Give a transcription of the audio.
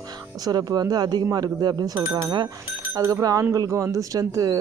சுரப்பு வந்து அதிகமாக இருக்குது அப்படின்னு சொல்கிறாங்க. அதுக்கப்புறம் ஆண்களுக்கும் வந்து ஸ்ட்ரென்த்து.